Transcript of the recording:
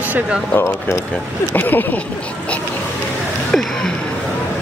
Sugar. Oh, okay.